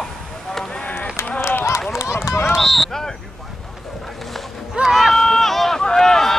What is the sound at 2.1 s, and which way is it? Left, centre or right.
Run, left.